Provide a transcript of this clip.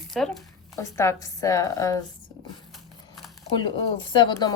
Ось так все в одному.